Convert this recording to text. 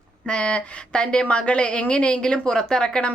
തന്റെ മകളെ എങ്ങനെയെങ്കിലും പുറത്തിറക്കണം.